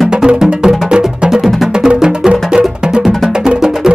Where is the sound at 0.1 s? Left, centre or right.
Centre.